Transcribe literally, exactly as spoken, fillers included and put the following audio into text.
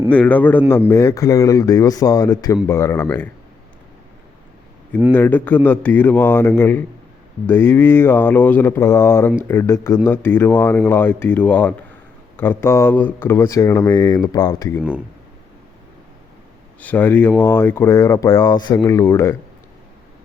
ഇന്ന് ഇടപെടുന്ന മേഖലകളിൽ ദൈവസാന്നിധ്യം പകരണമേ. ഇന്നെടുക്കുന്ന തീരുമാനങ്ങൾ ദൈവീക ആലോചന പ്രകാരം എടുക്കുന്ന തീരുമാനങ്ങളായി തീരുവാൻ കർത്താവ് കൃപ ചെയ്യണമേ എന്ന് പ്രാർത്ഥിക്കുന്നു. ശാരീരികമായി കുറേയേറെ പ്രയാസങ്ങളിലൂടെ.